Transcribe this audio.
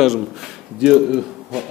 Скажем, где.